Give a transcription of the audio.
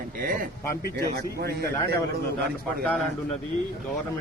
పంపించేసి ఇంత land available, దాంట్లో పట్టా ల్యాండ్ ఉన్నది, గవర్నమెంట్.